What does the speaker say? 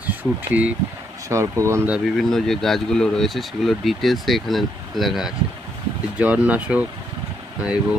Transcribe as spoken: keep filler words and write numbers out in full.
শুঁঠি, সর্পগন্ধা, বিভিন্ন যে গাছগুলো রয়েছে সেগুলো ডিটেলসে এখানে লেখা আছে। জ্বরনাশক এবং।